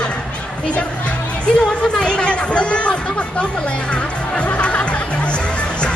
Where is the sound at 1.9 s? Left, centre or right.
Left.